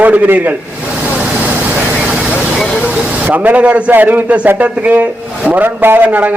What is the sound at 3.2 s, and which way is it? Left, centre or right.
A man's voice, right.